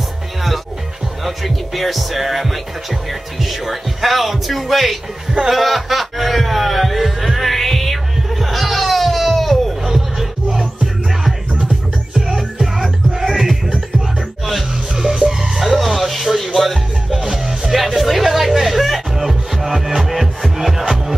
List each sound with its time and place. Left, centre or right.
1.2 s speech: centre
5.5 s music: centre
9.8 s music: centre
12.2 s music: centre